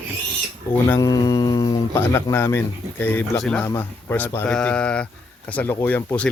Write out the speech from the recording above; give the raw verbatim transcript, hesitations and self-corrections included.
Unang paanak namin kay Black Mama, first At parity. ah, kasalukuyan po sila.